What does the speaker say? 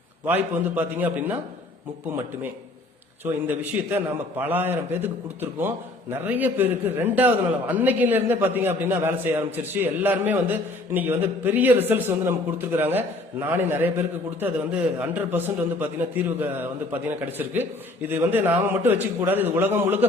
வாய்ப்பு வந்து பாத்தீங்க அப்படின்னா முப்பு மட்டுமே. ஸோ இந்த விஷயத்த நாம பல ஆயிரம் பேத்துக்கு கொடுத்துருக்கோம். நிறைய பேருக்கு ரெண்டாவது நாள் அன்னைக்குல இருந்தே பாத்தீங்க அப்படின்னா வேலை செய்ய ஆரம்பிச்சிருச்சு. எல்லாருமே வந்து இன்னைக்கு வந்து பெரிய ரிசல்ட்ஸ் வந்து நம்ம கொடுத்துருக்காங்க. நானே நிறைய பேருக்கு கொடுத்து அது வந்து 100% வந்து பாத்தீங்கன்னா தீர்வு வந்து பாத்தீங்கன்னா கிடைச்சிருக்கு. இது வந்து நாம மட்டும் வச்சுக்க கூடாது, இது உலகம் முழுக்க.